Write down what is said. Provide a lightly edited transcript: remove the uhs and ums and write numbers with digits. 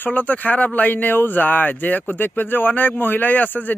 আসলে তো খারাপ লাইনেও যায়, যে দেখবেন যে অনেক মহিলাই আছে যে।